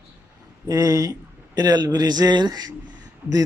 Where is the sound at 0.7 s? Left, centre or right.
Right.